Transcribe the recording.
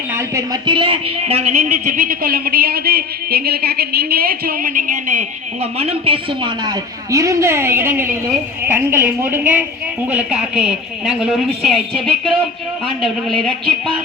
நாலு பேர் மத்தியில நாங்க நின்று ஜெபித்துக் கொள்ள முடியாது, எங்களுக்காக நீங்களே ஜெபம் பண்ணீங்கன்னு உங்க மனம் பேசுமானால் இருந்த இடங்களிலே கண்களை மூடுங்க. உங்களுக்காக நாங்கள் ஒரு விசையாய் ஜெபிக்கிறோம். ஆண்டவர் உங்களை ரட்சிப்பார்.